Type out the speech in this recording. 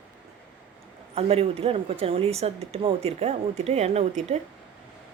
அது மாதிரி ஊற்றிக்கலாம். நம்ம கொஞ்சம் மெலிசாக திட்டமாக ஊற்றிருக்கேன். ஊற்றிட்டு எண்ணெய் ஊற்றிட்டு.